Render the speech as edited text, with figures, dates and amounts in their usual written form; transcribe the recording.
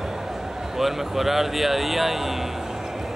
Poder mejorar día a día y